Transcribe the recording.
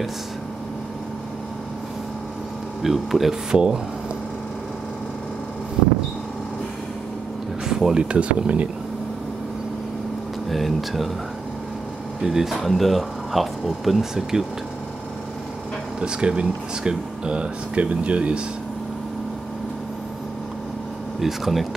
Gas. We will put at 4 liters per minute, and it is under half open circuit. The scavenger is connected.